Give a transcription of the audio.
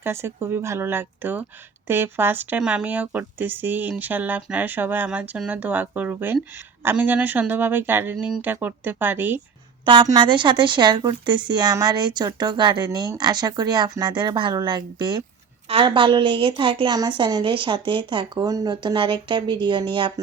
কাছে খুবই ভালো লাগতো। তো ফার্স্ট টাইম আমিও করতেছি। ইনশাল্লাহ আপনারা সবাই আমার জন্য দোয়া করবেন, আমি যেন সুন্দরভাবে গার্ডেনিংটা করতে পারি। তো আপনাদের সাথে শেয়ার করতেছি আমার এই ছোট্ট গার্ডেনিং, আশা করি আপনাদের ভালো লাগবে। আর ভালো লেগে থাকলে আমার চ্যানেলের সাথে থাকুন। নতুন আরেকটা ভিডিও নিয়ে।